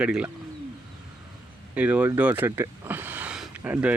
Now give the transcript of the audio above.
அடிக்கலாம். இது ஒரு செட்டு. இந்த.